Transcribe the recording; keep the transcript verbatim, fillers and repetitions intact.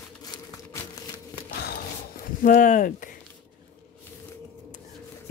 Oh, look.